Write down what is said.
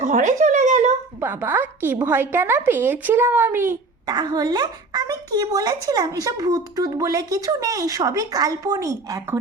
ঘরে চলে গেল। বাবা, কি ভয়টা না পেয়েছিলাম আমি। তাহলে আমি কি বলেছিলাম, এসব ভূত টুত বলে কিছু নেই, সবই কাল্পনিক। এখন।